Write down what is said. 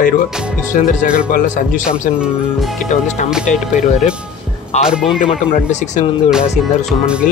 ஆயிடுவார். யுஸ்வேந்திர சஹல் பாலில் சஞ்சு சாம்சன் கிட்ட வந்து ஸ்டம்பிட் ஆகிட்டு போயிடுவார். 6 பவுண்டரி மற்றும் 2 சிக்ஸ் வந்து விளாசியிருந்தார் சுப்மன் கில்.